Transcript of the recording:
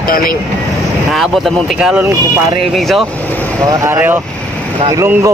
Kaning Naabot among tikalon kumpare Mix oh. Areo. Ilonggo.